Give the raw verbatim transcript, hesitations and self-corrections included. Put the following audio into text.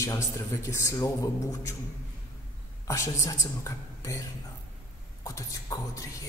Și al străveche slovă bucium, așezați-mă ca pernă cu toți codrii.